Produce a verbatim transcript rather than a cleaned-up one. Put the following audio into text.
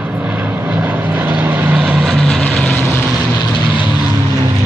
(no speech)